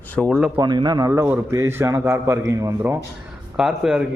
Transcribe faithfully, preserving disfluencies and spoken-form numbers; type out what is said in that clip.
So உள்ளே போனீங்கன்னா நல்ல ஒரு ஸ்பேஷியஸான கார் பார்க்கிங் வந்துடும். Car parking.